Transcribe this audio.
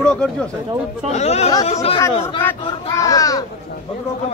કરજો સાહેબ. 1400.